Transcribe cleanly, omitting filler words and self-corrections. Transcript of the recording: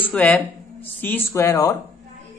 Square, C square और।